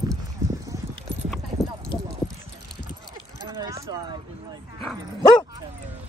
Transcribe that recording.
I love the lobster. When I saw it in like the beginning of September.